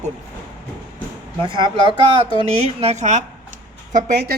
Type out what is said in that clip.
ปุ่น นะครับ แล้วก็ตัวนี้นะครับ สเปคจะ